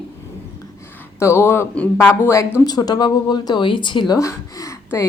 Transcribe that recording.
তো ও বাবু একদম ছোট বাবু বলতে ওই ছিল। তো।